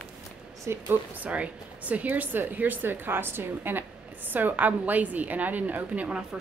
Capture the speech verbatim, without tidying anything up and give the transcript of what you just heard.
See, oh, sorry. So here's the here's the costume, and so I'm lazy and I didn't open it when I first.